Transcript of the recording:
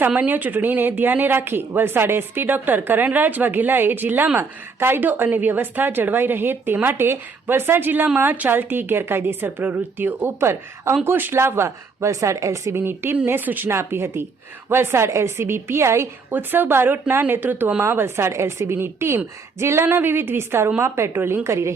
સામાન્ય ચૂંટણીને ધ્યાને રાખી વલસાડ એસપી ડોક્ટર કરણરાજ વાઘેલાએ જિલ્લામાં કાયદો અને વ્યવસ્થા જળવાઈ રહે તે માટે વલસાડ જિલ્લામાં ચાલતી ગેરકાયદેસર પ્રવૃત્તિઓ ઉપર અંકુશ લાવવા વલસાડ એલસીબીની ટીમને સૂચના આપી હતી. વલસાડ એલસીબી પીઆઈ ઉત્સવ બારોટના નેતૃત્વમાં વલસાડ એલસીબીની ટીમ જિલ્લાના વિવિધ વિસ્તારોમાં પેટ્રોલિંગ કરી રહી.